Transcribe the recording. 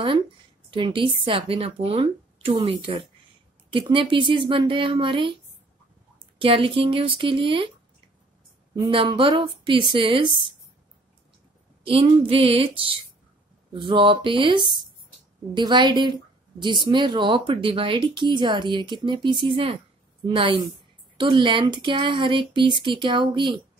127/2 meter। कितने पीसेस बन रहे हैं हमारे, क्या लिखेंगे उसके लिए? Number of pieces in which rope is divided, जिसमें रोप डिवाइड की जा रही है। कितने पीसेस हैं? 9। तो लेंथ क्या है हर एक पीस की, क्या होगी?